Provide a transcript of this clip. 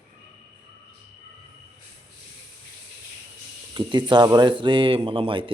किती चाबरायस रे, मला माहिती.